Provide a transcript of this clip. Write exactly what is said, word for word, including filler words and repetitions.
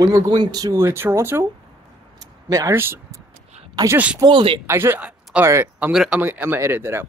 When we're going to uh, Toronto, man, I just, I just spoiled it. I just, all right, I'm gonna, I'm gonna, I'm gonna edit that out.